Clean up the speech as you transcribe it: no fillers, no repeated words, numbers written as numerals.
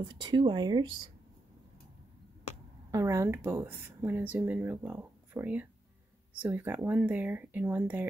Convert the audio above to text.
Two wires around both. I'm going to zoom in real well for you. So we've got one there and one there.